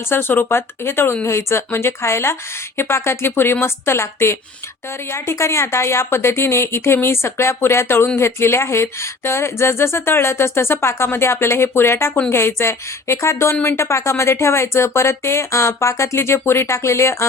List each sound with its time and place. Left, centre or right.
0.1 s a woman's voice: left